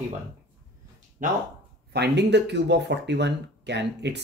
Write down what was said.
Now finding the cube of 41 can